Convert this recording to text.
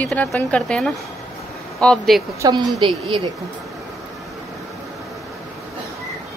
इतना तंग करते हैं ना। आप देखो चम दे, ये देखो।